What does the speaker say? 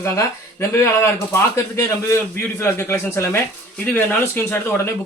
இருக்காங்க. ரொம்பவே அழகா இருக்கு பார்க்கறதுக்கே, ரொம்பவே பியூட்டிஃபுல்லாக இருக்கு கலெக்ஷன்ஸ் எல்லாமே. இது வேணாலும் ஸ்கிரீன்ஷாட் எடுத்து உடனே புக்.